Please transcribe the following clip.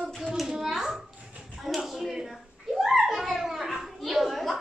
Lagoona. I'm not Lagoona. You are Lagoona. You.